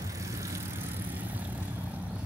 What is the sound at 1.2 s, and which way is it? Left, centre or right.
Vehicle, right.